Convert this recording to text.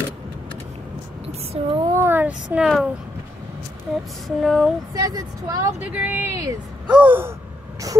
It's a lot of snow. That's snow. It says it's 12 degrees.